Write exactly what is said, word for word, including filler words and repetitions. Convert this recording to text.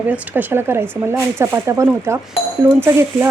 Waste कशाला करायचं म्हणलं. आणि चपात्या पण होत्या, लोणचं घेतलं.